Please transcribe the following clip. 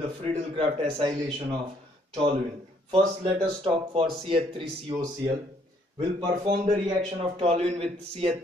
The Friedel-Crafts acylation of toluene. First, let us talk for CH3COCl. We'll perform the reaction of toluene with CH3